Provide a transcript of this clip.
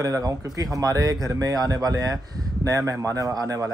करने लगा हूँ, क्योंकि हमारे घर में आने वाले हैं, नया मेहमान आने वाला।